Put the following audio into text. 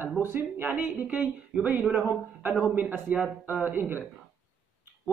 الموسم، يعني لكي يبينوا لهم أنهم من أسياد إنجلترا.